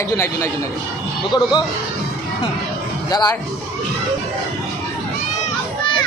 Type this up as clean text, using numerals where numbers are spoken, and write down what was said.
একজন একজন একজন একজন, ঢুকো ঢুকো, যারা আয়।